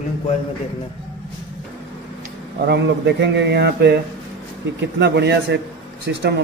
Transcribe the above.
Cooling coil में देख लें। और हम लोग देखेंगे यहाँ पे कि कितना बढ़िया से सिस्टम।